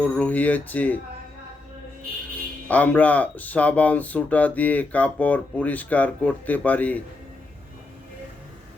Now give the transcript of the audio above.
রহিয়াছে। আমরা সাবান সোডা দিয়ে কাপড় পরিষ্কার করতে পারি।